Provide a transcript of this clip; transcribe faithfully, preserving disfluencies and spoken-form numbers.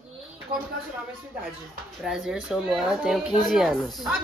Como que é o seu nome e a sua idade? Prazer, sou Luan, tenho quinze anos.